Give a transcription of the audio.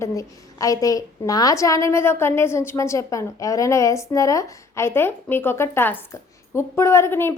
అయితే నా ఛానల్ మీద ఒక కన్నేసి ఉంచమని చెప్పాను. ఎవరైనా వేస్తున్నారా? అయితే మీకు ఒక టాస్క్. ఇప్పుడు వరకు నేను.